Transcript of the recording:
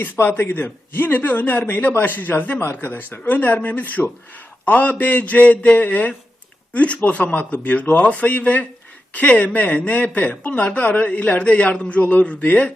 İspata gidelim. Yine bir önermeyle başlayacağız değil mi arkadaşlar? Önermemiz şu. A, B, C, D, E 3 basamaklı bir doğal sayı ve K, M, N, P. Bunlar da ileride yardımcı olur diye.